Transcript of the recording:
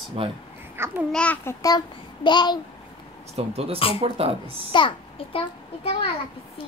Vai. A boneca também. Estão todas comportadas. Então ela precisa.